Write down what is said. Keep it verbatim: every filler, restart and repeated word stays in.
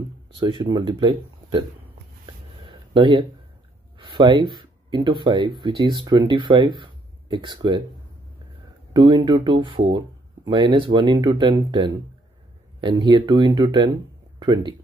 So you should multiply ten. Now here five into five, which is twenty-five x square, two into two, four, minus one into ten, ten, and here two into ten, twenty.